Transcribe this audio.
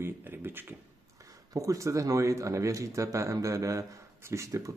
Rybičky. Pokud chcete hnojit a nevěříte PMDD, slyšíte